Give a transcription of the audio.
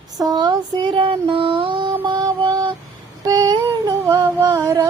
ಸಾಸಿರ ನಾಮವ ಪೇಳುವವರ.